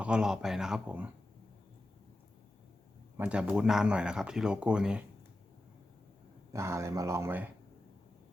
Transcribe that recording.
แล้วก็รอไปนะครับผม มันจะบูตนานหน่อยนะครับที่โลโก้นี้ จะหาอะไรมาลองไว้